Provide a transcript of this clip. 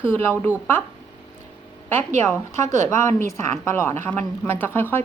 คือเราดูปั๊บ แป๊บเดียว ถ้าเกิดว่ามันมีสารประหลอดนะคะ มันจะค่อยๆ